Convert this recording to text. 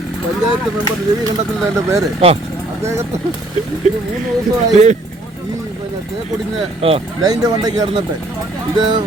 Panchayat member Ravi കണ്ടത്തിന്റെ എന്റെ പേര്. അദ്ദേഹത്തിന് ഇത് 3 ദിവസമായി ഈ പിന്നെ തേക്കൊടിഞ്ഞ് ലൈന്റെ മണ്ടയ്ക്ക് കിടന്നിട്ട് ഇത്.